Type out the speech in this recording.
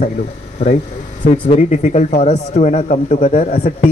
Silo, right? So it's very difficult for us to come together as a team.